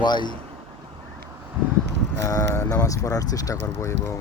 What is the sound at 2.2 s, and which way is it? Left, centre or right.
Speech, left.